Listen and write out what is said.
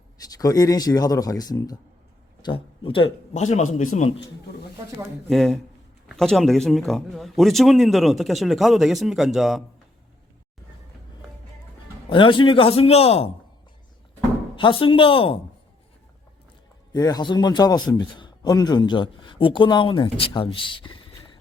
그 1인 시위 하도록 하겠습니다. 자, 이제 하실 말씀도 있으면 예, 같이 가면 되겠습니까? 우리 직원님들은 어떻게 하실래? 가도 되겠습니까, 이제? 안녕하십니까, 하승범! 하승범! 예, 하승범 잡았습니다. 음주운전. 웃고 나오네, 참, 씨.